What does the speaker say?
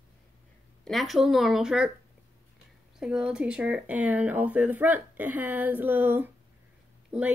An actual normal shirt. It's like a little t-shirt, and all through the front it has a little lace.